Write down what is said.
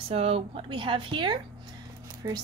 So what we have here, first